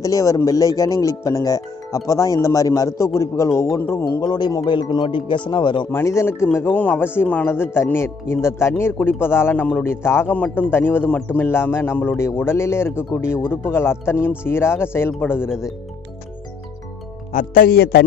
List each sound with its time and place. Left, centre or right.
0.0 s speech: left
4.2 s speech: left
5.5 s speech: left
5.9 s speech: left
10.3 s speech: centre
15.4 s speech: centre